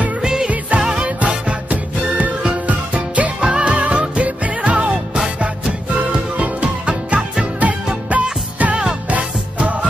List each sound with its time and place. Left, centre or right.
0.2 s music: right
0.7 s music: right
1.7 s music: right
3.3 s music: right
3.6 s music: right
6.3 s music: right
6.9 s music: right
7.6 s music: right